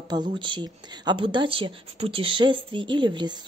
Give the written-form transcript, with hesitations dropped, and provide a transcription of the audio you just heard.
Благополучии, об удаче в путешествии или в лесу.